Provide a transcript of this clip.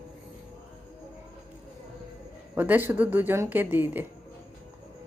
ওদের শুধু দুজনকে দিয়ে দে।